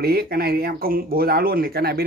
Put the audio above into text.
Lý. Cái này thì em công bố giá luôn, thì cái này bên.